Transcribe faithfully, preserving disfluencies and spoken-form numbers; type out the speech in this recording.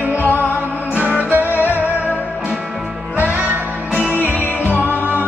Wander there, let me wander.